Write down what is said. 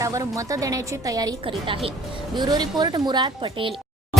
मत देण्याची तयारी करीत आहेत. Bureau report, Murad Patel.